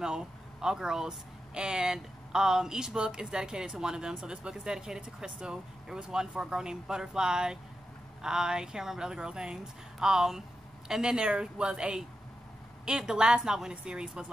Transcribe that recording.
All girls, and each book is dedicated to one of them. So this book is dedicated to Crystal. There was one for a girl named Butterfly. I can't remember the other girls' names. And then there was the last novel in the series was